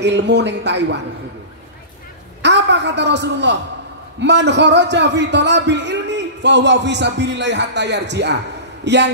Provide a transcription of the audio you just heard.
Ilmu ning Taiwan. Apa kata Rasulullah? Man kharaja fi talabil ilmi fa huwa fi sabilillah hatta yarji'a. Yang